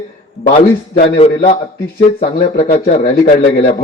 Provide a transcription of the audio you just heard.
22 जानेवारीला अतिशय चांगल्या प्रकारच्या रॅली काढल्या गेल्या.